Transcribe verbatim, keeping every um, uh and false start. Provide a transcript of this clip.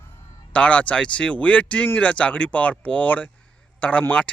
তারা চাইছে ওয়েটিংরা চাকরি পাওয়ার পর তারা মাঠে।